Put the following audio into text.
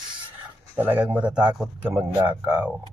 Talagang matatakot ka magnakaw.